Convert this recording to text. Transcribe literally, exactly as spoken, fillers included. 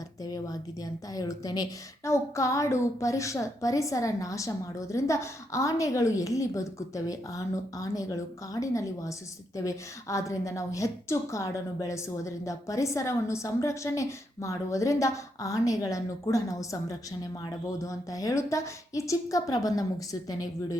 ಕರ್ತವ್ಯವಾಗಿದೆ ಅಂತ ಹೇಳುತ್ತೇನೆ. ನಾವು ಕಾಡು ಪರಿಶ ಪರಿಸರ ನಾಶ ಮಾಡೋದ್ರಿಂದ ಆನೆಗಳು ಎಲ್ಲಿ ಬದುಕುತ್ತವೆ? ಆನು ಆನೆಗಳು ಕಾಡಿನಲ್ಲಿ ವಾಸಿಸುತ್ತವೆ. ಆದ್ದರಿಂದ ನಾವು ಹೆಚ್ಚು ಕಾಡನ್ನು ಬೆಳೆಸುವುದರಿಂದ, ಪರಿಸರವನ್ನು ಸಂರಕ್ಷಣೆ ಮಾಡುವುದರಿಂದ ಆನೆಗಳನ್ನು ಕೂಡ ನಾವು ಸಂರಕ್ಷಣೆ ಮಾಡಬಹುದು ಅಂತ ಹೇಳುತ್ತಾ ಈ ಚಿಕ್ಕ ಪ್ರಬಂಧ ಮುಗಿಸುತ್ತೇನೆ. ವಿಡಿಯೋ.